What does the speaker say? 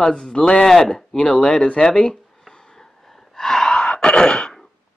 Lead. You know, lead is heavy.